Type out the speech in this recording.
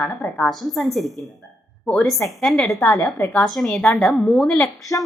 പ്രകാശം സഞ്ചരിക്കുന്നത്. അപ്പോൾ ഒരു സെക്കൻഡ് എടുത്താൽ പ്രകാശം ഏതാണ്ട് 3 ലക്ഷം